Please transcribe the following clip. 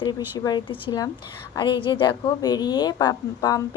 পিসি বাড়িতে ছিলাম। আর এই যে দেখো বেরিয়ে পাম্পে।